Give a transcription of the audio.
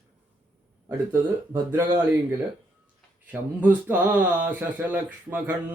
അടുത്തത് ഭദ്രകാളിയെങ്കിൽ ശംഭുസ്താ ശശലക്ഷ്മഖണ്ഡ.